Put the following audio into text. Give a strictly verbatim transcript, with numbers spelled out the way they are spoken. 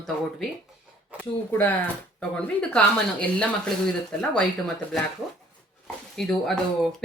ತಗೊಂಡ್ವಿ. ಶೂ ಕೂಡ ತಗೊಂಡ್ವಿ. ಇದು ಕಾಮನ್, ಎಲ್ಲ ಮಕ್ಕಳಿಗೂ ಇರುತ್ತಲ್ಲ, ವೈಟು ಮತ್ತು ಬ್ಲ್ಯಾಕು. ಇದು ಅದು.